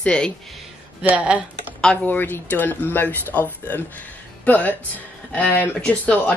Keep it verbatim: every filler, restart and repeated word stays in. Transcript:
See there, I've already done most of them, but um, I just thought I'd